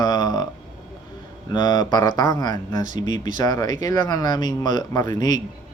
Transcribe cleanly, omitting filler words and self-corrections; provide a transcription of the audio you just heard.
Na paratangan na si VP Sara, eh kailangan naming marinig.